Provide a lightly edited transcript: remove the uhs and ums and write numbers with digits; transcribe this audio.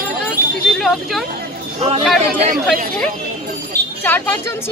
কিছু লোকজন তার মধ্যে হয়েছে 4-5 জন।